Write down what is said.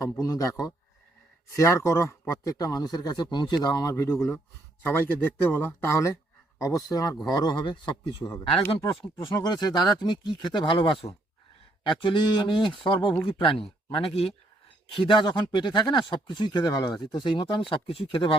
সম্পূর্ণ দেখো, শেয়ার করো, প্রত্যেকটা মানুষের কাছে পৌঁছে দাও আমার ভিডিওগুলো, সবাইকে দেখতে বলো, তাহলে অবশ্যই আমার ঘরও হবে, সব কিছু হবে। আরেকজন প্রশ্ন করেছে, দাদা তুমি কি খেতে ভালোবাসো? অ্যাকচুয়ালি আমি সর্বভোগী প্রাণী, মানে কি খিদা যখন পেটে থাকে না সব কিছুই খেতে ভালোবাসি, তো সেই মতো আমি সব কিছুই খেতে ভালো।